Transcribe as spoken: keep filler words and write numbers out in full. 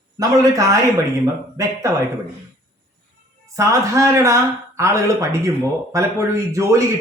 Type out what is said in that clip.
നമ്മളൊരു കാര്യം പഠിക്കുമ്പോൾ വ്യക്തമായിട്ട് പഠിക്കണം. സാധാരണ ആളുകൾ പഠിക്കുമ്പോൾ പലപ്പോഴും ഈ ജോലി.